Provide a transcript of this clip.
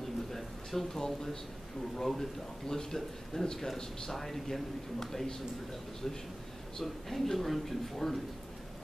Event to tilt all this, to erode it, to uplift it. Then it's got to subside again to become a basin for deposition. So angular unconformity.